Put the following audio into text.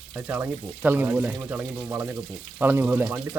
അത് ചളങ്ങി പോകും. ചളങ്ങി പോകും അല്ലേ? ചളങ്ങി പോകും, വളഞ്ഞൊക്കെ പോകും. വളഞ്ഞു പോകും അല്ലേ? വണ്ടി.